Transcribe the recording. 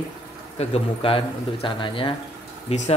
kegemukan untuk chananya bisa.